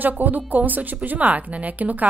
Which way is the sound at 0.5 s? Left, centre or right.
Right.